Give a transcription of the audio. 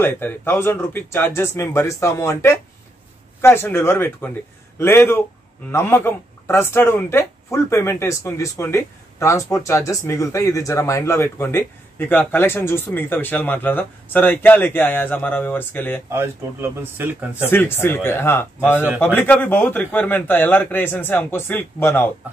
అవుతుంది. 1000 rupees charges మేము భరిస్తాము అంటే cash on delivery పెట్టుకోండి. లేదు నమ్మకం ట్రస్టెడ్ ఉంటే ఫుల్ పేమెంట్ వేసుకుని తీసుకోండి, ట్రాన్స్పోర్ట్ చార్జెస్ మిగులుతాయి. ఇది జర మైండ్ లో పెట్టుకోండి. ఇక కలెక్షన్ చూస్తూ మిగతా విషయాలు మాట్లాడదాం. सर, क्या लेके आए आज हमारा व्यूअर्स के लिए? आज टोटल अपन silk concept. Silk, silk, हाँ, पब्लिक का भी बहुत रिक्वायरमेंट था, एलआर क्रिएशन से हमको सिल्क बनाओ।